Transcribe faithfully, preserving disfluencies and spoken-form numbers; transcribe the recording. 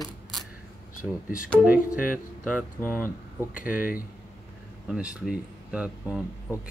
So disconnected that one, okay. Honestly, that one, okay.